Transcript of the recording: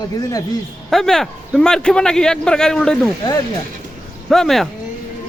হ্যাঁ মেয়া, তুমি মার খেবে নাকি? একবার গাড়ি উল্টাই দেবো। না মেয়া।